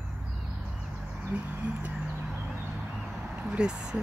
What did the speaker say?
Mira. Qué precioso.